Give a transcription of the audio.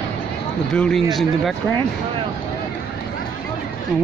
The buildings in the background.